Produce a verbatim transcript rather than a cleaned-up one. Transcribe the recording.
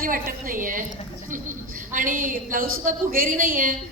वाटत नाहीये आणि ब्लाऊज सुद्धा फुगेरी नाहीये.